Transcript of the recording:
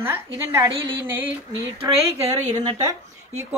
ഇതിന്റെ അടിയിൽ ഈ നെയ് ട്രേ കയറി ഇരുന്നിട്ട് ഈ.